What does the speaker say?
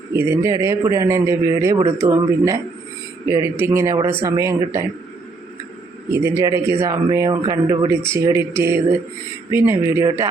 ഇതിന്റെ ഇടയിൽ കൂടിയാണ് എന്റെ വീഡിയോ പിടുത്തവും പിന്നെ എഡിറ്റിങ്ങിന് അവിടെ സമയം കിട്ടാൻ. ഇതിന്റെ ഇടയ്ക്ക് സമയം കണ്ടുപിടിച്ച് എഡിറ്റ് ചെയ്ത് പിന്നെ വീഡിയോ ഇട്ട്.